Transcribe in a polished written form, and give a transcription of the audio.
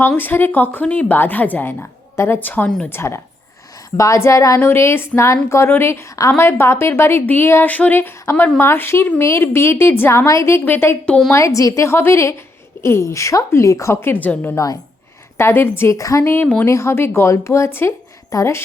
সংসারে কখনোই বাধা যায় না, তারা ছন্ন ছাড়া। বাজার আনো রে, স্নান করো রে, আমায় বাপের বাড়ি দিয়ে আসো রে, আমার মাসির মেয়ের বিয়েতে জামাই দেখবে তাই তোমায় যেতে হবে রে, এইসব লেখকের জন্য নয়। তাদের যেখানে মনে হবে গল্প আছে তারা।